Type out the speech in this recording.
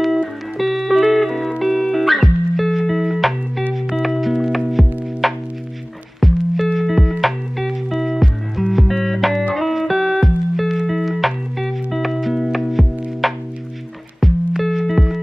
(no speech)